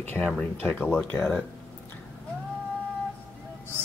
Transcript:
Camera, you can take a look at it.